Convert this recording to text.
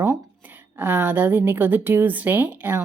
அதாவது இன்றைக்கி வந்து டியூஸ்டே.